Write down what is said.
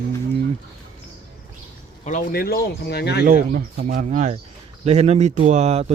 ของเราเน้นโล่งทำงานง่าย โล่งเนาะทำงานง่าย เลยเห็นว่ามีตัว